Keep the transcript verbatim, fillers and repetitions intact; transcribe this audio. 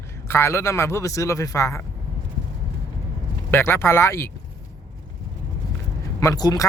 ขายรถน้ำมันเพื่อไปซื้อรถไฟฟ้า แบกรับภาระอีก มันคุ้มค่า